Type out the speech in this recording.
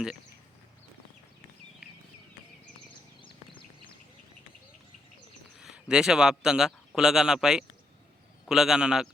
దేశవ్యాప్తంగా కులగణన.